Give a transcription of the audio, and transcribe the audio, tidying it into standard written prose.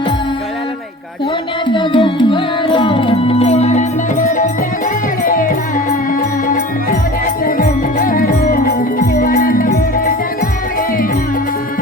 गळ्याला नाही, गाडी. सोन्याचं घुंगरू शिवानंद गुरुच्या गाडीला, सोन्याचं घुंगरू शिवानंद गुरुच्या गाडीला.